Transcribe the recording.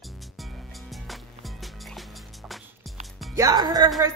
Y'all heard her.